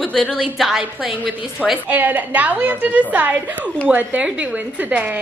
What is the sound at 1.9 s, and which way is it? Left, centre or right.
A woman's voice, right.